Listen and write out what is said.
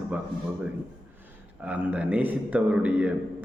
பார்க்கும்போது அந்த நேசித்தவருடைய.